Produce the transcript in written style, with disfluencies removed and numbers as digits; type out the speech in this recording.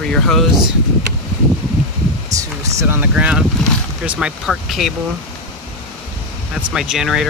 For your hose to sit on the ground. Here's my park cable. That's my generator.